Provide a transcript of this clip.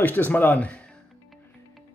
Euch das mal an.